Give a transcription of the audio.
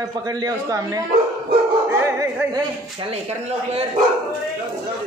पकड़ लिया उसको हमने. ए, ए, ए, ए. चल, हे कर ना लवकर.